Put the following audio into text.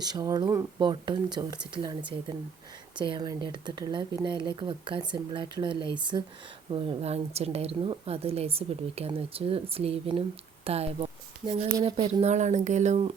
ഷോളും ബോട്ടും ജോർജറ്റിലാണ് ചെയ്യാൻ വേണ്ടി എടുത്തിട്ടുള്ളത്. പിന്നെ അതിലേക്ക് വെക്കാൻ സിമ്പിളായിട്ടുള്ള ലേസ് വാങ്ങിച്ചിട്ടുണ്ടായിരുന്നു. അത് ലേസ് പിടിപ്പിക്കാമെന്ന് വെച്ചു. സ്ലീവിനും താഴെ ഞങ്ങളിങ്ങനെ പെരുന്നാളാണെങ്കിലും.